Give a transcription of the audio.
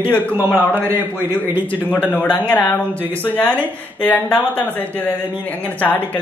വെക്കുമ്പോൾ നമ്മൾ അവിടെ വരെ പോയി ഇടിച്ചിട്ട് ഇങ്ങോട്ട് തന്നെ ഓടുക, അങ്ങനെയാണോ എന്ന് ചോദിക്കും. സോ ഞാൻ രണ്ടാമത്താണ് സെലക്ട് ചെയ്തത്. മീൻ അങ്ങനെ ചാടി.